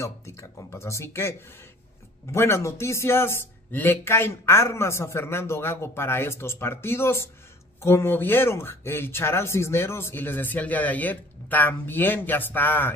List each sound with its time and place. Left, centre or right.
0.0 s a man's voice: left
2.3 s a man's voice: left